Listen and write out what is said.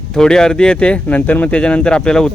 थोडी अर्धी येते, नंतर मग त्याच्यानंतर आपल्याला.